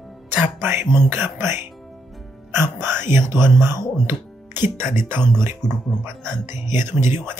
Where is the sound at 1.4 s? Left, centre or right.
Right.